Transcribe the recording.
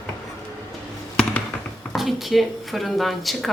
Keki fırından çıkar.